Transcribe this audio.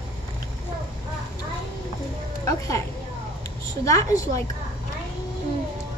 Okay, so that is like.